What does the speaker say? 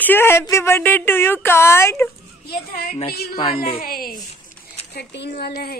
Happy birthday to you card. ये 13 वाला है, 13 वाला है।